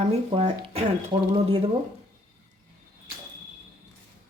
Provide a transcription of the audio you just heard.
আমি থোড়গুলো দিয়ে দেবো।